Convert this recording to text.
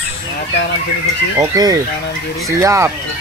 Mata kanan sini bersih. Oke. Kanan kiri. Siap.